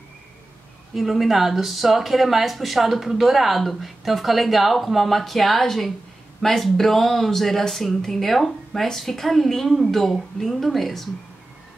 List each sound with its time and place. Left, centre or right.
0.9 s speech: centre